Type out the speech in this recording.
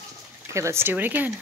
Okay, let's do it again.